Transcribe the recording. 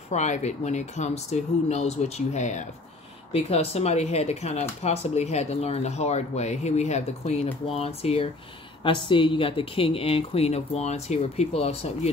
Private when it comes to who knows what you have, because somebody had to kind of possibly had to learn the hard way. Here we have the Queen of Wands here. I see you got the King and Queen of Wands here, where people are, you